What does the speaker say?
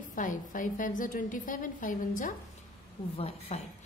5, 5 5 za 25 and 5 1 za 5.